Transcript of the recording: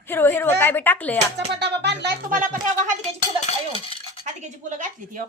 हिरवं हिरवं काय बी टाकलं या. पण डबा बांधलाय तुम्हाला पण. ह्या हादग्याची फुलं, अयो, हादग्याची फुलं घातली ती.